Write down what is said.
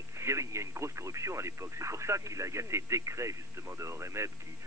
Il y a une grosse corruption à l'époque, c'est pour ça qu'il y a ces décrets justement de Horemheb qui